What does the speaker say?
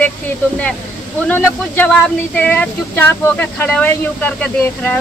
देखी तुमने? उन्होंने कुछ जवाब नहीं दिया, चुपचाप होकर खड़े हुए यूं करके देख रहे हैं।